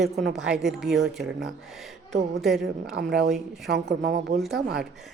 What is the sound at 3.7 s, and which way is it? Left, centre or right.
Speech, right.